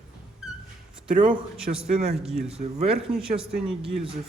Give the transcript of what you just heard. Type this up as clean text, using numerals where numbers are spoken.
В трьох частинах гільзи. В верхній частині гільзи, в